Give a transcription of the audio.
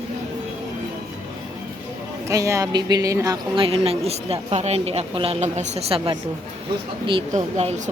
Kaya bibili na ako ngayon ng isda para hindi ako lalabas sa Sabado dito dahil.